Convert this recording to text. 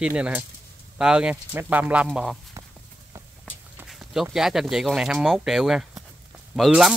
Này nè, tơ nha, mét 35 bò. Chốt giá cho anh chị con này 21 triệu nha. Bự lắm.